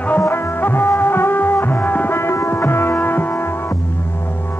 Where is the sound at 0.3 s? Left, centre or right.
Left.